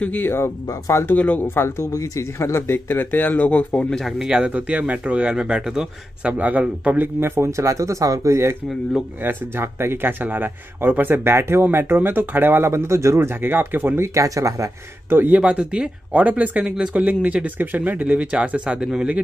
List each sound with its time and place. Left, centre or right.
0.0 s speech: left
1.4 s speech: left
1.9 s speech: left
4.2 s speech: centre
7.2 s speech: right
14.2 s speech: right
15.0 s speech: right; by 19.0 s centre